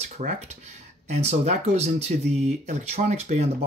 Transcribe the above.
Correct. And so that goes into the electronics bay on the